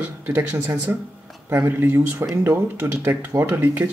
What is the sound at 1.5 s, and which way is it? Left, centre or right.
Speech, right.